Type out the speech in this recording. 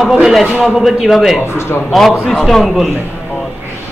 Of হবে, latching of হবে কিভাবে? অফ সুইচটা অন করলে।